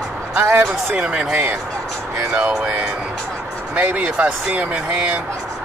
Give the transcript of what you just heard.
I haven't seen them in hand, you know, and maybe if I see them in hand,